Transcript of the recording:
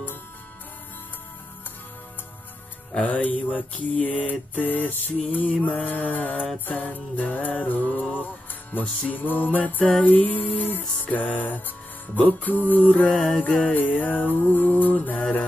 愛は消えてしまったんだろう。もしもまたいつか僕らが会うなら。